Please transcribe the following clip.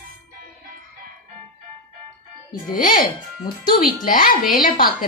இது முத்து வீட்ல வேலை பார்க்கிற.